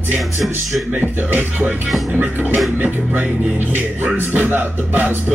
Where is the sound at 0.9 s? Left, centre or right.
Right.